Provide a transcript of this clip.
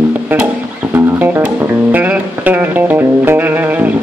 (no speech)